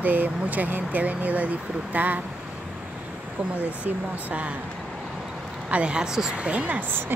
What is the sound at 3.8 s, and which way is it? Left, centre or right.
Speech, right.